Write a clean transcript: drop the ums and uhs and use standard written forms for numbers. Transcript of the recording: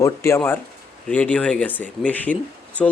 বোর্ডটি আমার রেডি হয়ে গেছে, মেশিন।